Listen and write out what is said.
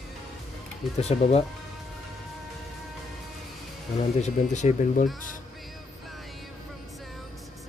Dito sa baba, 177 volts.